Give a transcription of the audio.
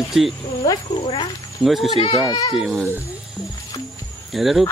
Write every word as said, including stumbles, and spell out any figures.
Cici. Geus kurang. Geus ku si Cici mah. Ya udah.